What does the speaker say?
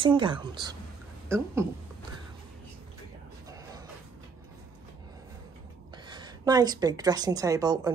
Dressing gowns. Ooh. Nice big dressing table and